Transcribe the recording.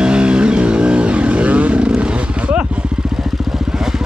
Ah!